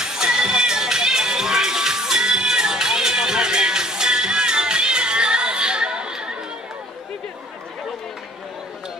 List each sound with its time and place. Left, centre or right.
0.0 s music: centre